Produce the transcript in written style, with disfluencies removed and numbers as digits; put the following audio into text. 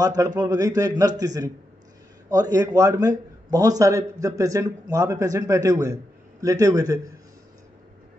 Third floor पर गई तो एक नर्स थी सिर्फ, और एक वार्ड में बहुत सारे जब पेशेंट वहाँ पे पेशेंट बैठे हुए हैं, लेटे हुए थे।